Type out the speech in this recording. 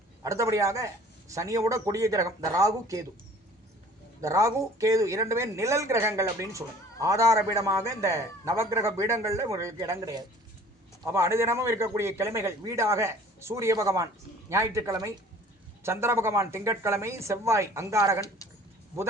அடுத்தபடியாக சனியோட கொடிய கிரகம் இந்த ராகு கேது. இந்த ராகு கேது இரண்டுமே நிழல் கிரகங்கள் அப்படின்னு சொல்லணும். ஆதார பீடமாக இந்த நவக்கிரக பீடங்களில் உங்களுக்கு இடம் கிடையாது. அப்போ அனுதினமும் இருக்கக்கூடிய கிழமைகள் வீடாக சூரிய பகவான் ஞாயிற்றுக்கிழமை, சந்திர பகவான் திங்கட்கிழமை, செவ்வாய் அங்காரகன், புதன்.